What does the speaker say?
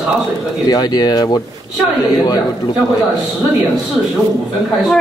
The idea what the UI would look like.